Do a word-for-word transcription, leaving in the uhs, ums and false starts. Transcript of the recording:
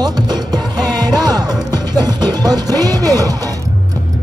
Head up, just keep on dreaming.